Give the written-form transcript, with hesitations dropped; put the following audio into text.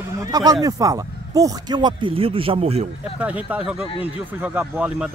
Agora me fala, por que o apelido Já Morreu? É porque a gente tava jogando, um dia eu fui jogar bola em